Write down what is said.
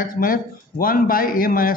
X minus 1 by a minus।